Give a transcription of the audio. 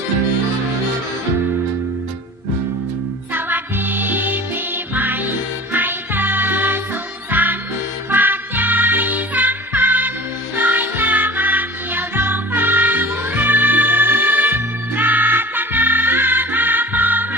สวัสดีปีใหม่ ให้เธอสุขสันต์ฝากใจ สัมพันธ์ลอยกลามาเกี่ยวดองพาอุรา ปรารถนา มาปอง